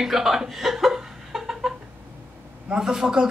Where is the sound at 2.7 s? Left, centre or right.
Centre.